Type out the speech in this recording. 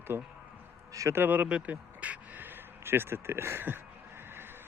То що треба робити? Чистити.